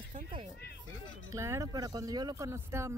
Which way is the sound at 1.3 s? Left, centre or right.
Centre.